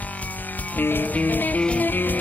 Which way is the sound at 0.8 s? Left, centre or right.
Left.